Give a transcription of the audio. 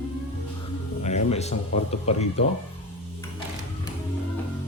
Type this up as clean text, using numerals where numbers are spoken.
Ayan, may isang kwarto pa rito.